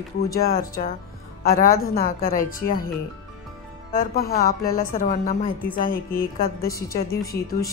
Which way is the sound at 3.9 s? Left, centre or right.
Left.